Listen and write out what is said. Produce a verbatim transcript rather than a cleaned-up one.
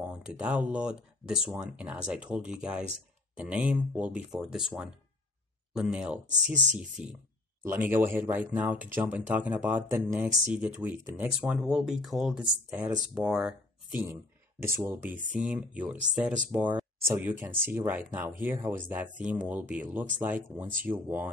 Want to download this one, and as I told you guys, the name will be for this one, Linel C C theme. Let me go ahead right now to jump and talking about the next Cydia tweak. The next one will be called the status bar theme. This will be theme your status bar. So you can see right now here how is that theme will be looks like once you want.